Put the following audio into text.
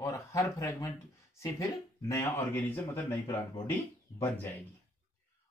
और हर फ्रेगमेंट से फिर नया ऑर्गेनिज्म मतलब नई प्लांट बॉडी बन जाएगी।